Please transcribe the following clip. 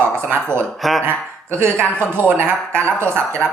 ต่อกับสมาร์ทโฟน ฮะ นะฮะก็คือการ control นะครับ การรับโทรศัพท์จะรับ